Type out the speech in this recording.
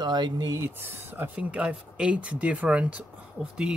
I need, I think I have 8 different of these.